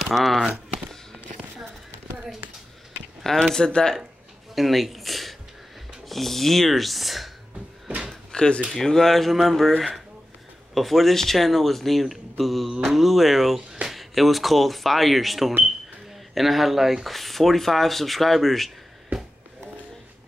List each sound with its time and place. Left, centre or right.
0.1 s speech: centre
3.3 s speech: centre
4.6 s speech: centre
8.3 s speech: left
8.7 s speech: centre